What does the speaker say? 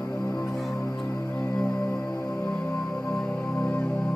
(no speech)